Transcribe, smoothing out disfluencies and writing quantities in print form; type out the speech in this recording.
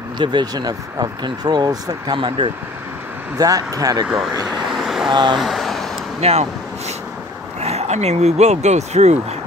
division of controls that come under that category. Now, I mean, we will go through